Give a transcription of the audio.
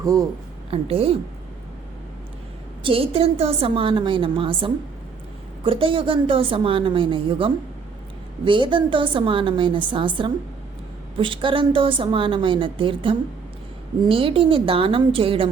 అంటే చైత్రంతో సమానమైన మాసం, కృతయుగంతో సమానమైన యుగం, వేదంతో సమానమైన శాస్త్రం, పుష్కరంతో సమానమైన తీర్థం, నీటిని దానం చేయడం.